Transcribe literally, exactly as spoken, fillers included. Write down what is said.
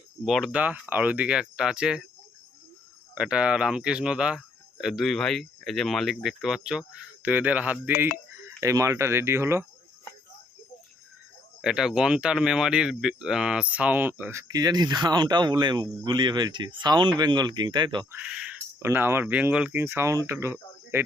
বর্দা, আর ওইদিকে একটা আছে, এটা রামকৃষ্ণ দা, এ দুই ভাই, এই যে মালিক দেখতে পাচ্ছ। তো এদের হাত দিয়েই এই মালটা রেডি হলো। এটা গন্তার মেমারির সাউন্ড, কি জানি নামটা ভুলে গুলিয়ে ফেলছি, সাউন্ড বেঙ্গল কিং, তাই তো? না, আমার বেঙ্গল কিং সাউন্ডটা।